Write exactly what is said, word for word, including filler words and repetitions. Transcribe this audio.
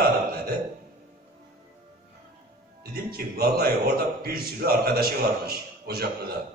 Aradım dedi. Dedim ki vallahi orada bir sürü arkadaşı varmış Ocaklı'da.